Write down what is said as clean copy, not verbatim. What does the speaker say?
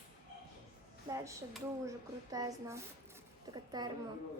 Далі дуже крутезна така термо.